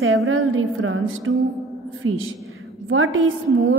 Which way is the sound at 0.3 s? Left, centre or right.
Right.